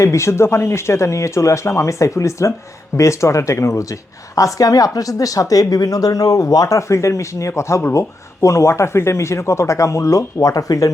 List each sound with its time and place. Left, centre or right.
0.0 s speech: left